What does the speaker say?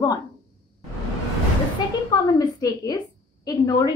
On. The second common mistake is ignoring